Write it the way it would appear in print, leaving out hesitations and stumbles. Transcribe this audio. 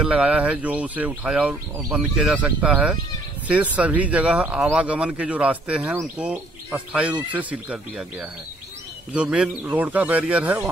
लगाया है जो उसे उठाया और बंद किया जा सकता है। शेष सभी जगह आवागमन के जो रास्ते हैं उनको अस्थायी रूप से सील कर दिया गया है। जो मेन रोड का बैरियर है।